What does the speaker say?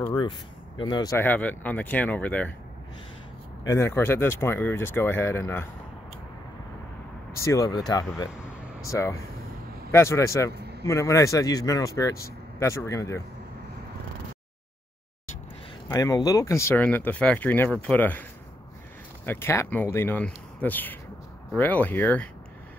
Roof. You'll notice I have it on the can over there. And then of course at this point we would just go ahead and seal over the top of it. So that's what I said when I said use mineral spirits, that's what we're gonna do. I am a little concerned that the factory never put a cap molding on this rail here.